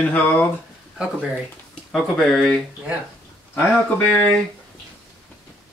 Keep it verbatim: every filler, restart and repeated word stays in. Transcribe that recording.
Held? Huckleberry. Huckleberry. Yeah. Hi, Huckleberry.